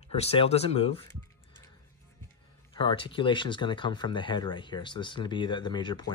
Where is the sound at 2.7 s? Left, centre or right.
Centre.